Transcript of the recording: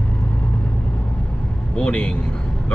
Warning.